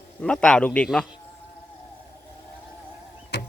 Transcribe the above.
มาตาดุกดิกเนาะ